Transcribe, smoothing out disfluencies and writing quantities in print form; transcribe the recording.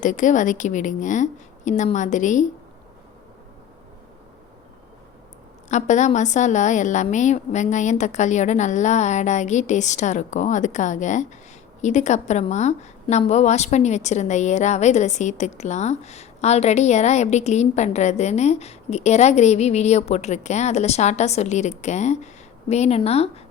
வதக்கி விடுங்க இந்த மாதிரி. அப்போ தான் மசாலா எல்லாமே வெங்காயம் தக்காளியோட நல்லா ஆட் ஆகி டேஸ்ட்டாக இருக்கும். அதுக்காக இதுக்கப்புறமா நம்ம வாஷ் பண்ணி வச்சுருந்த எறாவை இதில் சேர்த்துக்கலாம். ஆல்ரெடி எறா எப்படி க்ளீன் பண்ணுறதுன்னு எறா கிரேவி வீடியோ போட்டிருக்கேன், அதில் ஷார்ட்டாக சொல்லியிருக்கேன். வேணும்னா.